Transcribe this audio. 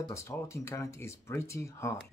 The starting current is pretty high.